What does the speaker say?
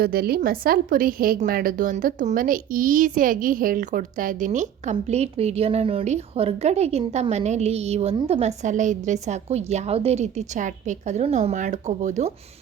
ವಿಡಿಯೋದಲ್ಲಿ ಮಸಾಲೆ ಪುರಿ ಹೇಗೆ ಮಾಡೋದು ಅಂತ ತುಂಬಾ ಈಸಿಯಾಗಿ ಹೇಳ್ಕೊಡ್ತಾ ಇದ್ದೀನಿ. ಕಂಪ್ಲೀಟ್ ವಿಡಿಯೋನ ನೋಡಿ. ಹೊರಗಡೆಗಿಂತ ಮನೇಲಿ ಈ ಒಂದು ಮಸಾಲೆ ಇದ್ದರೆ ಸಾಕು, ಯಾವುದೇ ರೀತಿ ಚಾಟ್ ಬೇಕಾದರೂ ನಾವು ಮಾಡ್ಕೋಬೋದು.